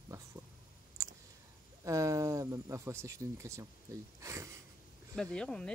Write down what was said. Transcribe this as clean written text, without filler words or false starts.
Ma foi. Ma foi, ça, je suis devenu chrétien. Ça y est. Bah d'ailleurs, on est.